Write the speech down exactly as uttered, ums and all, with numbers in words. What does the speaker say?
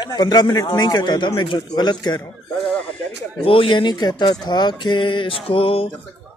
पंद्रह मिनट नहीं कहता था, मैं गलत कह रहा हूँ। वो ये नहीं कहता था कि इसको।